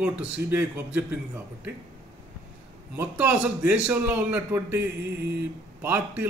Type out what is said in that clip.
Court సిబిఐకి అప్పచెప్పింది కాబట్టి మొత్తం అసలు దేశంలో ఉన్నటువంటి ఈ పార్టీ.